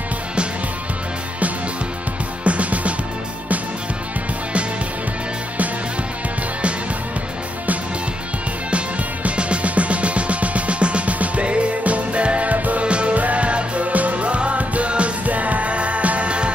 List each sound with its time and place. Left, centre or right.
2.4 s music: right
8.7 s music: right
12.8 s music: right